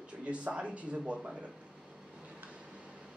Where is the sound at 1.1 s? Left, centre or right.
Centre.